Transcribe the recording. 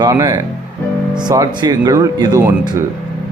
சாட்சியங்களுள் இது ஒன்று.